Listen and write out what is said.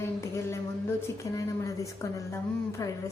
ఇంటికి వెళ్ళే ముందు చికెన్ అయినా మనం తీసుకొని వెళ్దాం, ఫ్రైడ్ రైస్.